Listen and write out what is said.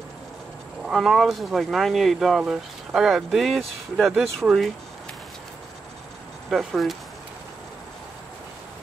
And all this is like $98. I got this free. That free.